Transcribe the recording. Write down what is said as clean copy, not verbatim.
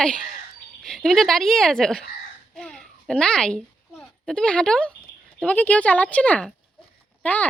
তুমি তো দাঁড়িয়ে আছো। নাই তো তুমি হাঁটো, তোমাকে কেউ চালাচ্ছে না তাই।